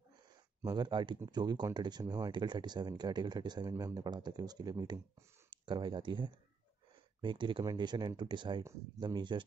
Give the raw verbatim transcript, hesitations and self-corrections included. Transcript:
मगर आर्टिकल जो भी कॉन्ट्रडिक्शन में हो article thirty seven के, article thirty seven में हमने पढ़ा था कि उसके लिए मीटिंग करवाई जाती है। Make the recommendation and to decide the measures.